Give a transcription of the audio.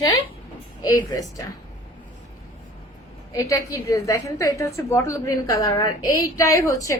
এই ড্রেসটা, এটা কি ড্রেস দেখেন তো, এটা হচ্ছে bottle green colour, আর এইটাই হচ্ছে।